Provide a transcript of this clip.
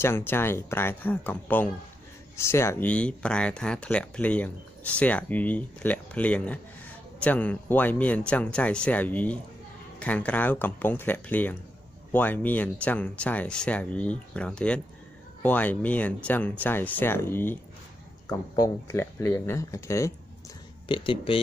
正在ប្រែថាកំពុង 下雨ប្រែថាធ្លាក់ភ្លៀង 下雨ធ្លាក់ភ្លៀងណាចឹង外面正在下雨ខាងក្រៅកំពុងធ្លាក់ភ្លៀង 外面正在下雨ម្ដងទៀត 外面正在下雨កំពុងធ្លាក់ភ្លៀងណា។ OK ពាក្យទី